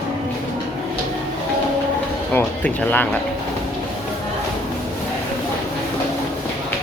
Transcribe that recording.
โอ้ ถึงชั้นล่างแล้ว